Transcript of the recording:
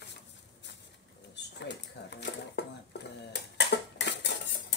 A straight cutter. I don't want the